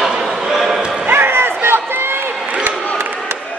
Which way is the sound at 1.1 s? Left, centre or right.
Right.